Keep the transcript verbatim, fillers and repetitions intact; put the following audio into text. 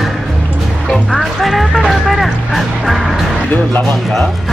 ಇದು ಲವಂಗ.